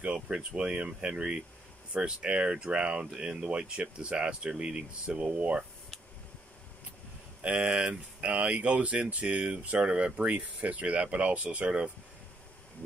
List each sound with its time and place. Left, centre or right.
0.3 s speech: right
7.4 s speech: right